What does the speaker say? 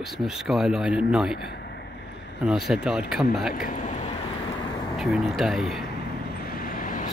Portsmouth skyline at night, and I said that I'd come back during the day.